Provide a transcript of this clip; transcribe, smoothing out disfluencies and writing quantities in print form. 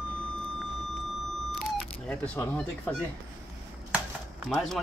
É, pessoal, nós vamos ter que fazer mais uma.